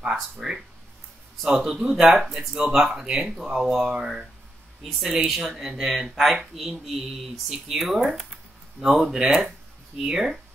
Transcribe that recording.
Password. So to do that, let's go back again to our installation and then type in the secure NodeRed here.